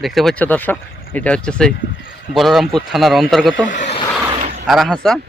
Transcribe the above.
দেখতে পাচ্ছ দর্শক, এটা হচ্ছে সেই বলরামপুর থানার অন্তর্গত আরাহাসা।